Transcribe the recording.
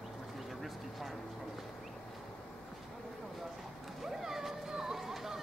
Which was a risky time as well.